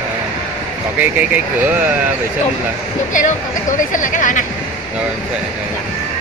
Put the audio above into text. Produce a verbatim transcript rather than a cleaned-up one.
Còn cái cái cái cửa vệ sinh là cũng vậy luôn, còn cái cửa vệ sinh là cái loại này. Rồi, rồi.